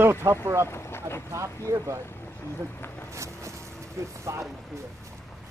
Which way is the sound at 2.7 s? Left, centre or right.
Left.